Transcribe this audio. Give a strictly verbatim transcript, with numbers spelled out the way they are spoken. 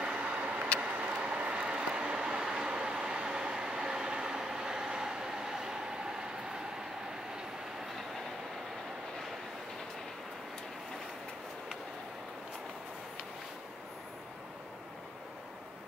(no speech)